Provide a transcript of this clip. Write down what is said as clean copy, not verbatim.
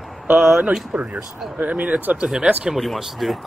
No, you can put it in yours. I mean, it's up to him. Ask him what he wants to do.